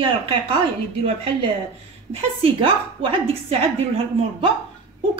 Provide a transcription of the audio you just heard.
رقيقه، يعني ديروها بحال السيجار، وعاد ديك الساعة ديروا لها المربى.